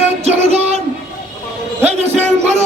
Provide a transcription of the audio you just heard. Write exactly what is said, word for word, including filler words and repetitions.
জনগণ, এদেশের মানুষ।